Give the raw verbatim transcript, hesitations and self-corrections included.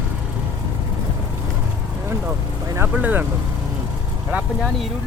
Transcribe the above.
ഉണ്ടോ പൈനാപ്പിളിന്റെ ഇതുണ്ടോ? എടാ, അപ്പം ഞാൻ ഇരുപത്.